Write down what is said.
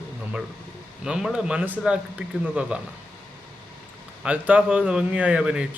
നമ്മളെ മനസ്സിലാക്കിപ്പിക്കുന്നത് അതാണ്. അൽത്താഫ് അത് ഭംഗിയായി അഭിനയിച്ചു.